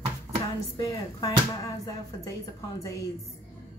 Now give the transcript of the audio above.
Time to spare, crying my eyes out for days upon days.